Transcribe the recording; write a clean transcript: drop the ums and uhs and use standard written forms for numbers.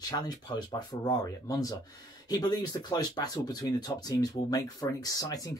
Challenge posed by Ferrari at Monza. He believes the close battle between the top teams will make for an exciting